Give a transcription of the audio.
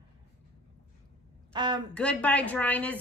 Goodbye dryness.